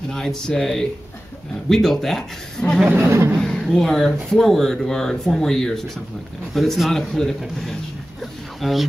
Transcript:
And I'd say, we built that, or forward, or 4 more years, or something like that. But it's not a political convention.